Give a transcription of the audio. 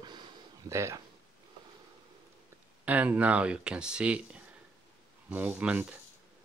There. And now you can see movement.